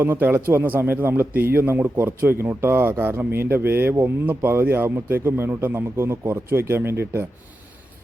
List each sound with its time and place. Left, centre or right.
0.0 s a man's voice: right